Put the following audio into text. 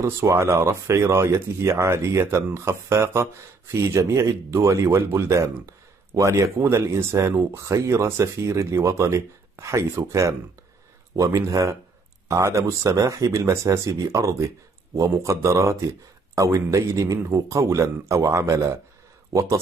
الحرص على رفع رايته عالية خفاقة في جميع الدول والبلدان، وأن يكون الإنسان خير سفير لوطنه حيث كان. ومنها عدم السماح بالمساس بأرضه ومقدراته أو النيل منه قولا أو عملا.